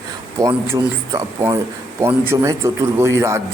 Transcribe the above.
পঞ্চমে চতুর্গ্রহী রাজ্য।